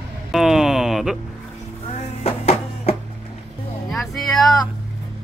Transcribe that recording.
하나, 둘. 안녕하세요.